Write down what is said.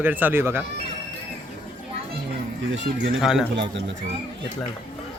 वगैरे चालू आहे बघा. तिथे शूट घेणं. हा ना. लावताना. घेतला ना.